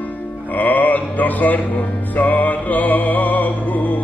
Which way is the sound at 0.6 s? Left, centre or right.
Left.